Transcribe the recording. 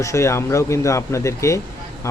অবশ্যই আমরাও কিন্তু আপনাদেরকে।